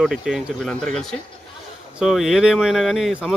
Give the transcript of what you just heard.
చేయించారు వీళ్ళందరూ కలిసి. సో ఏదేమైనా కానీ.